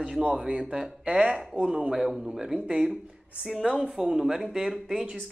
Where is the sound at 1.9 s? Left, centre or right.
Centre.